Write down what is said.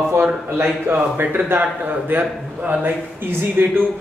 For like better that they are like easy way to.